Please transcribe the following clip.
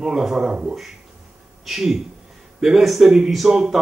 Non la farà Washington. C. Deve essere risolta.